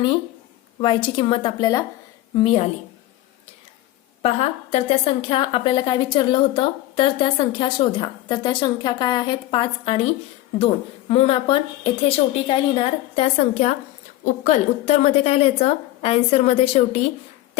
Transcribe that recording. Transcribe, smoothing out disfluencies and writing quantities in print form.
आणि वायची किंमत आपल्याला मिळाली. पहा, तर त्या संख्या आपल्याला काय विचारलं होतं? तर त्या संख्या शोधा. तर त्या संख्या काय आहेत? 5 आणि 2. म्हणून आपण येथे शेवटी काय लिहिणार? त्या संख्या उकल. उत्तरमध्ये काय लिहायचं? अँसरमध्ये शेवटी.